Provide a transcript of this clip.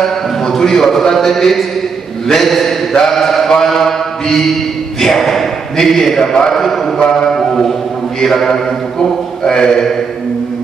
Muturi, you have started it, let that fund be there. Nikenda baatu tumba kugira kamuntu ko.